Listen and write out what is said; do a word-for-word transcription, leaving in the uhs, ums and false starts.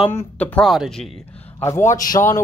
The Prodigy. I've watched Sean.